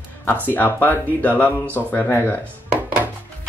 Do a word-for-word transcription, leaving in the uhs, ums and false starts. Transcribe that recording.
Aksi apa di dalam softwarenya guys.